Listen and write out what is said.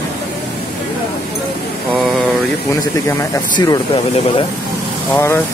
और ये पुणे सिटी के हमें FC road पे अवेलेबल है। और।